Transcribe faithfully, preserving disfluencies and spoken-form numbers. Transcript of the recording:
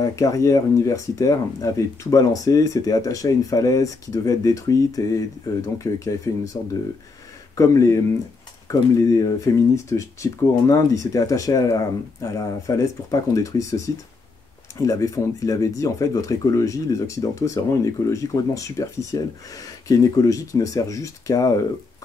Carrière universitaire, avait tout balancé, s'était attaché à une falaise qui devait être détruite et euh, donc euh, qui avait fait une sorte de... Comme les, comme les euh, féministes Chipko en Inde, il s'était attaché à la, à la falaise pour pas qu'on détruise ce site. Il avait, fond, il avait dit, en fait, votre écologie, les Occidentaux, c'est vraiment une écologie complètement superficielle, qui est une écologie qui ne sert juste qu'à euh,